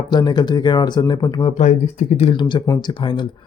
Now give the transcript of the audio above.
Apply नाही केलं तरी काही अडचण नाही, पण तुम्हाला प्राईस दिसते किती येईल तुमच्या फोनची फायनल.